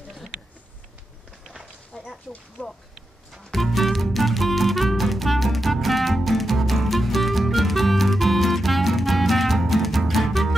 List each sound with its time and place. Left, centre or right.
1.4 s a sound: centre
2.6 s speech: left
3.5 s music: centre